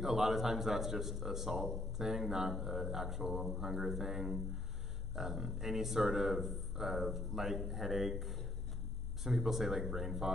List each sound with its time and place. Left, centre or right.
0.0 s a man's voice: centre
9.2 s a man's voice: centre